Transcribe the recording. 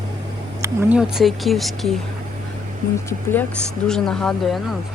Мені оцей київський мультиплекс дуже нагадує, ну,